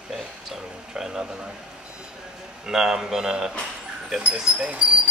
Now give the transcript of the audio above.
Okay, so I'm going to try another line. Now I'm going to get this thing.